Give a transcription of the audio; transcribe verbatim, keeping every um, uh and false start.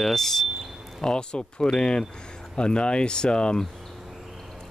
This also put in a nice um,